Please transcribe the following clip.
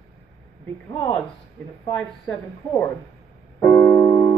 Because in a 5-7 chord,